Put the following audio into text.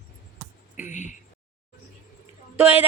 তো এই।